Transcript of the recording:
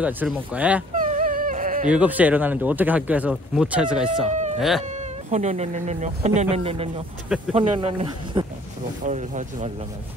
술 먹고, 에? 7시에 일어나는데 어떻게 학교에서 못 잘 수가 있어? 에? 호뇨뇨뇨뇨 호뇨뇨뇨뇨 호뇨뇨뇨. 앞으로 헐 하지 말라면.